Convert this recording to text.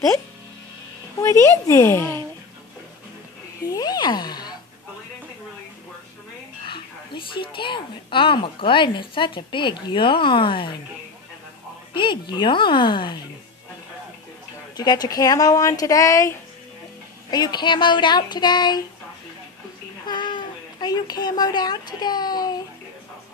What is it? Yeah. What's you doing? Oh my goodness, such a big yawn. Big yawn. Did you got your camo on today? Are you camoed out today? Are you camoed out today?